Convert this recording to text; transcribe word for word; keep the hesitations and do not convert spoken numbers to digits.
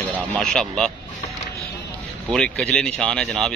जनाब, माशाल्लाह, पूरे कजले निशान है जनाब।